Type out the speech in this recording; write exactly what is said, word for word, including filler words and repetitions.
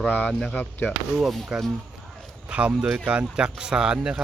ราณนะครับ จะร่วมกัน ทำโดยการจักสานนะครับ